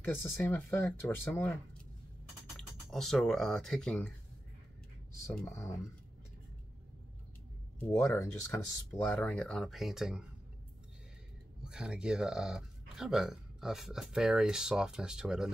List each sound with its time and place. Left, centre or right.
0.0 s speech: centre
5.4 s speech: centre
7.8 s speech: centre
11.6 s speech: centre